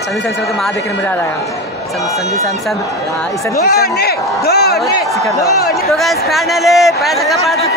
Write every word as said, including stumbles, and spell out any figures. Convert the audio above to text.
संजू सैमसन का मार देखने मजा आ जाएगा। संजू सैमसन, ईशान किशन और शिखर धवन। तो गाइस फाइनली पैसा का।